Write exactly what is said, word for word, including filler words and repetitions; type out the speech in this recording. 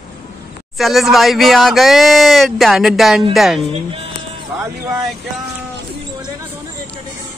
सेलेस भाई भी आ गए। Done done done.